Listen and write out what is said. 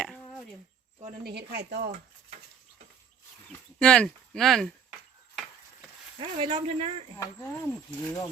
อ้าวเดี๋ยวก่อนนั้นได้เฮ็ดไข่ต่อ นั่นนั่น เอาไปล้อมเถอะนะ ไอ้ก็มันกี่รอบ